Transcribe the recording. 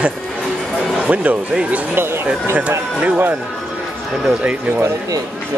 Windows 8. Windows New one. Windows 8, new one.